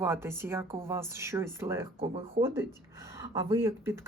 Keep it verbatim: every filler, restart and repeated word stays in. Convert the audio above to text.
Як у вас щось легко виходить, а ви як під.